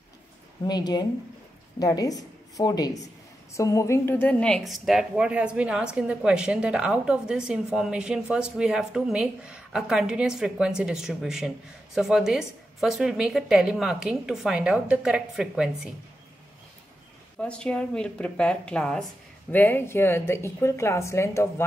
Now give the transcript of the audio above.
Median, that is 4 days. So moving to the next, that what has been asked in the question, that out of this information first we have to make a continuous frequency distribution. So for this, first we'll make a tally marking to find out the correct frequency. First here we'll prepare class, where here the equal class length of